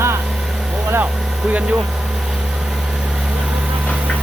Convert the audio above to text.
โทรมาแล้ว คุยกันอยู่